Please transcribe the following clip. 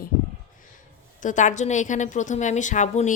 তো তার জন্য এখানে প্রথমে আমি সাবু নিয়ে